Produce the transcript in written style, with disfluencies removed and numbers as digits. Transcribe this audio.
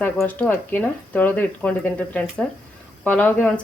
ಆಗುವಷ್ಟು ಅಕ್ಕಿನ ತೊಳೆದು ಇಟ್ಕೊಂಡಿದ್ದೀನಿ ರೀ ಫ್ರೆಂಡ್ಸ್. ಪಲಾವ್ಗೆ ಒಂದು.